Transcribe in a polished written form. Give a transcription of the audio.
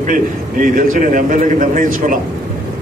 నీకు తెలుసు, నేను ఎమ్మెల్యేకి నిర్ణయించుకున్నా.